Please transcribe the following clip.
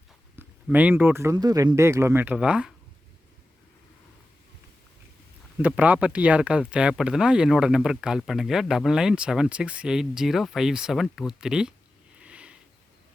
Main ரோட்லேருந்து 2 kilometre தான். இந்த ப்ராப்பர்ட்டி யாருக்காவது தேவைப்படுதுன்னா என்னோடய நம்பருக்கு கால் பண்ணுங்கள். 9976805723.